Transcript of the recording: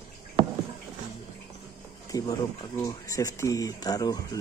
Ti baru paguh safety taruh.